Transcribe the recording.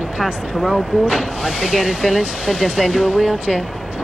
Past the parole board. I'd forget it, Phyllis. They'd just lend you a wheelchair.